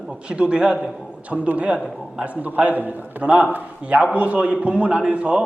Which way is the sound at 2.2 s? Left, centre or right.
Right.